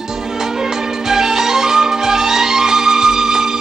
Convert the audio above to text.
(no speech)